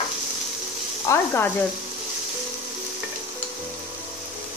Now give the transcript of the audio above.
और गाजर।